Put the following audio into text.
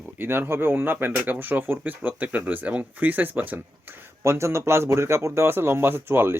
Inner হবে ওড়না, প্যান্টের কাপড় সহ 4 পিস প্রত্যেকটা ড্রেস, এবং ফ্রি সাইজ পাচ্ছেন। 55 প্লাস বডির কাপড় দেওয়া আছে, লম্বা আছে 44।